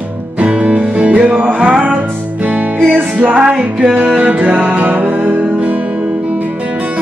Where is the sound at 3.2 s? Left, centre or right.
Right.